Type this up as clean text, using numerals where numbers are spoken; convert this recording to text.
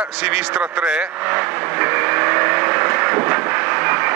Sinistra 3.